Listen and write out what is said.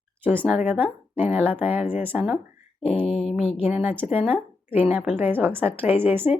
చూసినారు కదా నేను ఎలా తయారు చేశానో. మీ గిన్నె నచ్చితేనా green Apple rice ఒకసారి ట్రై చేసి.